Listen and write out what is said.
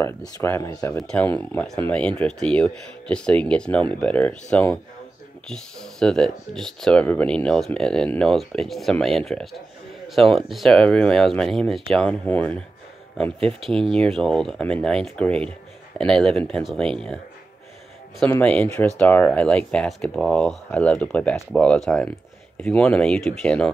Describe myself and tell some of my interests to you, just so you can get to know me better. So, just so everybody knows me and knows some of my interests. So, just so everyone knows, my name is John Horn. I'm 15 years old. I'm in 9th grade, and I live in Pennsylvania. Some of my interests are, I like basketball. I love to play basketball all the time. If you go onto my YouTube channel,